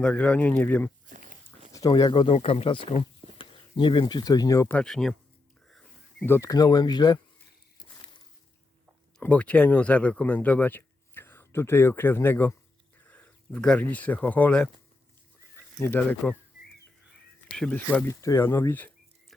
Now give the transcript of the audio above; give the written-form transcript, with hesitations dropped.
Nagranie, nie wiem, z tą jagodą kamczacką. Nie wiem, czy coś nieopatrznie dotknąłem źle, bo chciałem ją zarekomendować tutaj okrewnego w Garlice Chochole, niedaleko Przybysławic Trojanowic.